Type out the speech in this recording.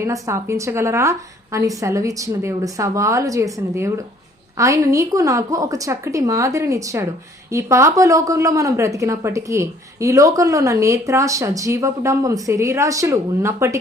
స్థాపించగలరా అని సెలవిచ్చిన దేవుడు, సవాలు చేసిన దేవుడు. ఆయన నీకు నాకు ఒక చక్కటి మాదిరినిచ్చాడు. ఈ పాప లోకంలో మనం బ్రతికినప్పటికీ, ఈ లోకంలో నా నేత్రాశ, జీవపు డంబం, శరీరాశలు ఉన్నప్పటికీ.